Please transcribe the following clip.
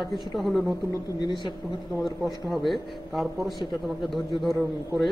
কিছুটা হলেও নতুন নতুন জিনিস একটু হয়তো তোমাদের কষ্ট হবে, তারপর সেটা তোমাকে ধৈর্য ধারণ করে।